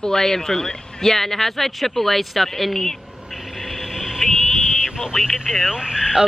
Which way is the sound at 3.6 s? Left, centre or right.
Centre.